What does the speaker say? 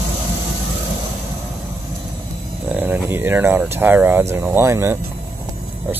And I need inner and outer tie rods and an alignment, or